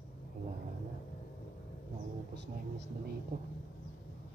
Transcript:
Wala na. Naubos na yung isda dito.